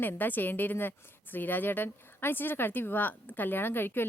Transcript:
എന്താ ചെയ്യേണ്ടിയിരുന്നത്? ശ്രീരാജേട്ടൻ അനുചേച്ചിയുടെ കഴുത്തി കല്യാണം കഴിക്കുമല്ലേ?